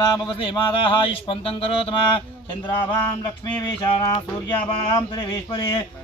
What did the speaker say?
రామవసి మాదాహాయుష్మంతం కరోతమ చంద్రాభాం లక్ష్మీవీశానా సూర్యాభాం త్రివేశ్వరి.